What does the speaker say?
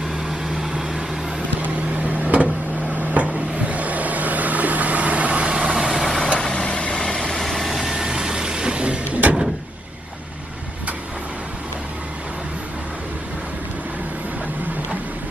(no speech)